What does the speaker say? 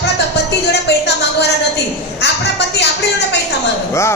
આપણા પતિ જોડે પૈસા માંગવાના નથી, આપણા પતિ આપણી જોડે પૈસા માંગે. વાહ.